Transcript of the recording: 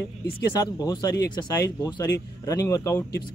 इसके साथ बहुत सारी एक्सरसाइज, बहुत सारी running workout tips.